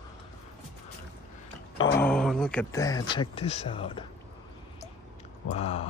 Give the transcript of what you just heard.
Oh, look at that. Check this out. Wow.